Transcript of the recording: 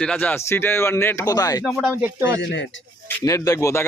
আচ্ছা, সিটের এবার নেট কোথায়? নম্বরটা আমি দেখতে পাচ্ছি। নেট দেখবো, দেখা।